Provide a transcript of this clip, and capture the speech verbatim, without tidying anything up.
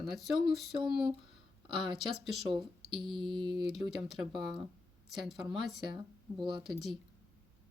На цьому всьому а, час пішов, і людям треба ця інформація була тоді.